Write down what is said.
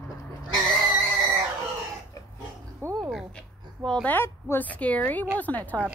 Ooh, well that was scary, wasn't it, Top?